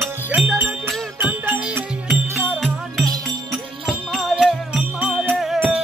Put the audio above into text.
எந்தனுக்கு தந்தை இருக்கிறார் ஆண்டவன். என் அம்மாவே அம்மாவே.